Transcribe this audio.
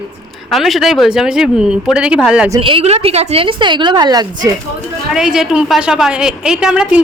আমি সেটাই বলছি, আমি যে পরে দেখি ভালো লাগছে না। এইগুলো ঠিক আছে জানিস তো, এইগুলো ভালো লাগছে। আর এই যে টুম্পা সব, এইটা আমরা তিন।